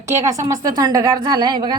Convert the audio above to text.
Cake असा मस्त थंडगार झालाय बघा.